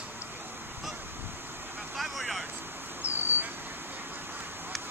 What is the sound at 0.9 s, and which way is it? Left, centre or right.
Waves, right.